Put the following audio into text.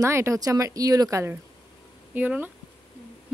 না, এটা হচ্ছে আমার yellow colour, yellow না?